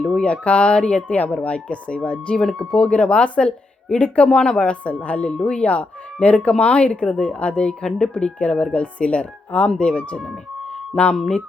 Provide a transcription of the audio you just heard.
லூயா. காரியத்தை அவர் வாய்க்க செய்வார். ஜீவனுக்கு போகிற வாசல் இடுக்கமான வாசல். ஹல்லேலூயா. நெருக்கமாக இருக்கிறது, அதை கண்டுபிடிக்கிறவர்கள் சிலர். ஆம் தேவஜனமே, நாம்.